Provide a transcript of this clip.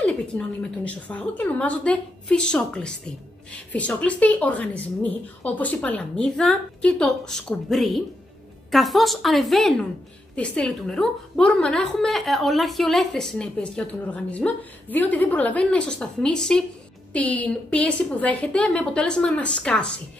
Δεν επικοινωνεί με τον οισοφάγο και ονομάζονται φυσόκλειστοι. Φυσόκλειστοι οργανισμοί όπως η παλαμίδα και το σκουμπρί, καθώς ανεβαίνουν τη στήλη του νερού, μπορούμε να έχουμε ολαρχιολέθρες συνέπειες για τον οργανισμό, διότι δεν προλαβαίνει να ισοσταθμίσει την πίεση που δέχεται με αποτέλεσμα να σκάσει.